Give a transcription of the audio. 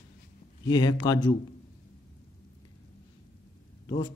ये है काजू। दोस्तों।